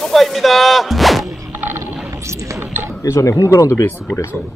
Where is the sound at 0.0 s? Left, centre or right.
Centre.